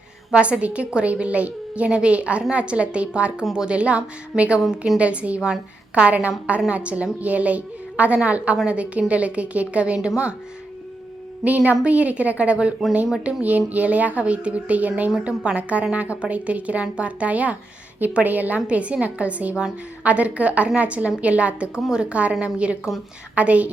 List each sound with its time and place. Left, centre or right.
0.3 s a woman's voice: right
11.4 s a woman's voice: right